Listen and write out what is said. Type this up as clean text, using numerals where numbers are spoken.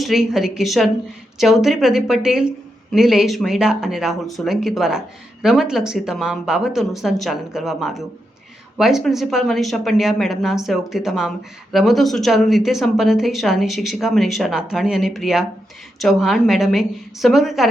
શ્રી હરિકિશન ચૌધરી, પ્રદીપ પટેલ, નિલેશ મહિડા અને રાહુલ સોલંકી દ્વારા રમતલક્ષી તમામ બાબતોનું સંચાલન કરવામાં આવ્યું. વાઇસ પ્રિન્સિપાલ મનીષા પંડ્યા મેડમના સહયોગથી તમામ રમતો સુચારુ રીતે સંપન્ન થઈ. શાળાની શિક્ષિકા મનીષા નાથાણી અને પ્રિયા ચૌહાણ મેડમે સમગ્ર કાર્ય.